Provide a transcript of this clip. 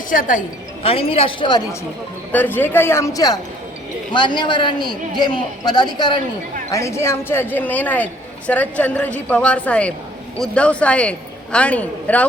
ताई आणि मी राष्ट्रवादीची. तर जे काही आमच्या मान्यवरांनी, जे पदाधिकाऱ्यांनी आणि जे आमच्या जे मेन आहेत शरदचंद्रजी पवार साहेब, उद्धव साहेब आणि राहुल.